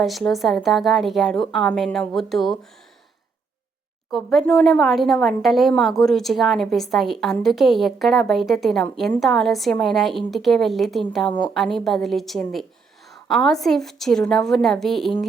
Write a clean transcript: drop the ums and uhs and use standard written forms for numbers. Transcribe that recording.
భాషలో సరదాగా అడిగాడు. ఆమె నవ్వుతూ, కొబ్బరి నూనె వాడిన వంటలే మాకు రుచిగా అనిపిస్తాయి. అందుకే ఎక్కడా బయట తినం. ఎంత ఆలస్యమైనా ఇంటికే వెళ్ళి తింటాము అని బదులిచ్చింది. ఆసిఫ్ చిరునవ్వు నవ్వి.